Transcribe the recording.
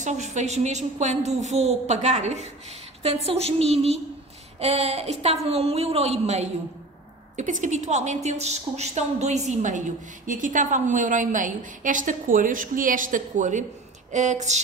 Só os vejo mesmo quando vou pagar. Portanto, são os mini, estavam a 1,5 euro. Eu penso que habitualmente eles custam 2,5 e aqui estava a 1,5 euro. Esta cor, eu escolhi esta cor, que se